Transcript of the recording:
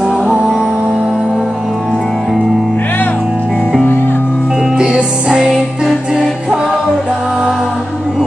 But this ain't the Dakota.